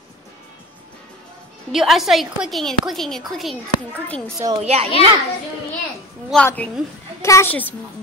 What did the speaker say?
I saw you clicking and clicking and clicking and clicking, so yeah, you're not zooming in. Vlogging. Cash is.